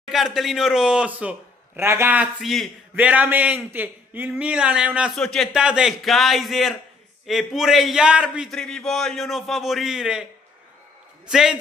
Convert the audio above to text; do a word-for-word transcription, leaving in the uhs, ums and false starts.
Cartellino rosso. Ragazzi, veramente, il Milan è una società del Kaiser eppure gli arbitri vi vogliono favorire. Senza